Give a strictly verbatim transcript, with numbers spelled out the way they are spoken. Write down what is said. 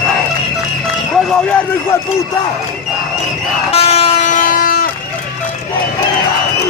¡Buen gobierno, hijo de puta!